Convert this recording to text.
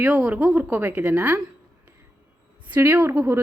ಸಿಡಿಯೋವರೆಗೂ ಹುರ್ಕೋಬೇಕು ಇದನ್ನು. ಸಿಡಿಯೋವರೆಗೂ.